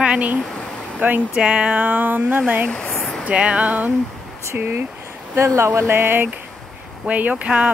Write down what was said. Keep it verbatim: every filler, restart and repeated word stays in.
Granny, going down the legs, down to the lower leg where your calves.